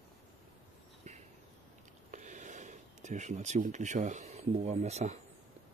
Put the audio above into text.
Der schon als Jugendlicher Mora-Messer.